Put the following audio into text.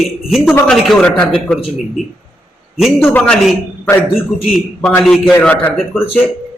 হিন্দু বাঙালিকে ওরা টার্গেট করেছে মেনলি। হিন্দু বাঙালি প্রায় 2 কোটি বাঙালিকে ওরা টার্গেট করেছে।